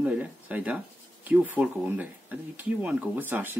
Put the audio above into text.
ꯂꯩꯔꯦ, ꯁ꯭ꯋꯥꯏꯗ Q4 ꯀꯧꯕ ꯑꯃ ꯂꯩꯔꯦ꯫ ꯑꯗꯨꯗꯤ Q1 ꯀꯧꯕ ꯆꯥꯔꯖꯁꯤꯅ।